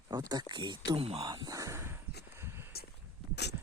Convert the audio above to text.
Отакий туман.